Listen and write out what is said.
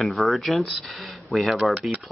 Convergence. We have our B.